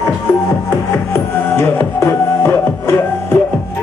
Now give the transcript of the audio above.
Yeah.